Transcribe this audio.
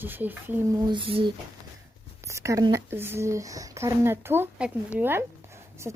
Dzisiaj filmu z karnetu, jak mówiłem.